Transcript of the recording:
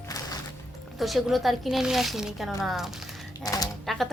তো সেগুলো তার কিনে নিয়ে আসিনি, কেননা টাকা।